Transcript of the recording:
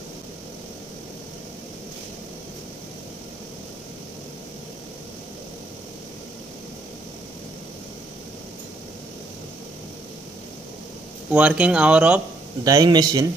Working hour of dyeing machine.